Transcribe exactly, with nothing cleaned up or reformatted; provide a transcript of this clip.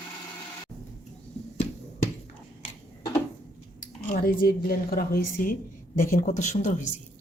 আমার এই যে ব্লেন্ড করা হয়েছে, দেখেন কত সুন্দর হয়েছে।